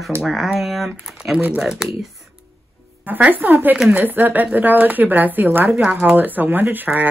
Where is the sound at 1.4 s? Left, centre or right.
Right.